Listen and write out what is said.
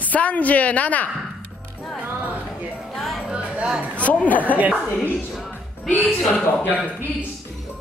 37。そんな。いや、リーチの人、逆、リーチって人。